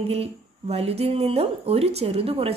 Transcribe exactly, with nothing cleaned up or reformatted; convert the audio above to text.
വലുതിൽ നിന്നും ഒരു ചെറുത് കുറച്ച്.